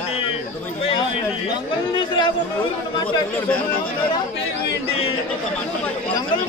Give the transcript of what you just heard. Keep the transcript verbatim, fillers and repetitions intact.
దొంగలు తీసుకురాకుండా. దొంగలు.